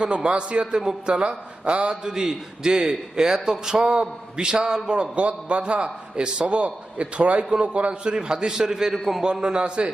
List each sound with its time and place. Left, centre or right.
0.0 s a man's voice: right
0.6 s a man's voice: centre
1.0 s a man's voice: right; by 9.2 s centre
9.2 s a man's voice: right